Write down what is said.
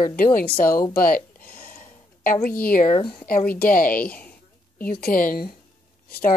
Doing so, but every year, every day, you can start.